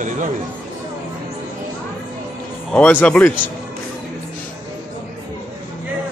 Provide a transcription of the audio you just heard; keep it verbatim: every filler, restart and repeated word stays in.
Ovo je za Blic.